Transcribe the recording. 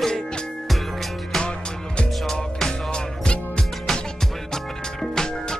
Quello che ti do è quello che c'ho, che sono.